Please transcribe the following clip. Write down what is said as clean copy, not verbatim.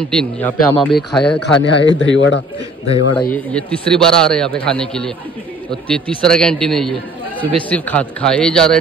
Canteen यहाँ पे हम अभी खाने आए दहीवड़ा। दहीवड़ा ये तीसरी बार आ रहे हैं यहाँ पे खाने के लिए और तीसरा कैंटीन है ये। सुबह सिर्फ खाए जा रहे।